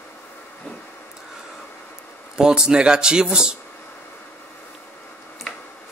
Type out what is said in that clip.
Pontos negativos.